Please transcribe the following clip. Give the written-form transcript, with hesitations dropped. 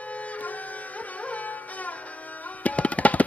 (no speech)